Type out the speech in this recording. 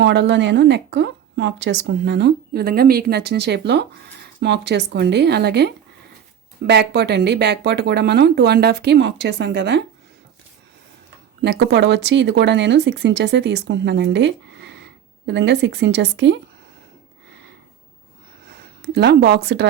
మోడల్లో నేను neck mark చేసుకుంటున్నాను. ఈ విధంగా మీకు నచ్చిన షేప్లో మార్క్ చేసుకోండి. అలాగే బ్యాక్ పార్ట్ అండి, బ్యాక్ పార్ట్ కూడా మనం 2.5కి మార్క్ చేసాం కదా. నెక్ పొడవచ్చి ఇది కూడా నేను 6 ఇంచెసే తీసుకుంటున్నానండి. ఈ విధంగా 6 ఇంచెస్కి ఇలా బాక్స్ డ్రా.